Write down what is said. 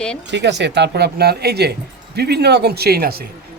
ঠিক আছে। তারপর আপনার এই যে বিভিন্ন রকম চেইন আছে।